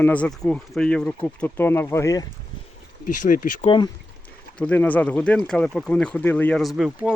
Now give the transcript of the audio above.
На задку той єврокуб, то тона ваги. Пішли пішком. Туди назад годинка, але поки вони ходили, я розбив поле.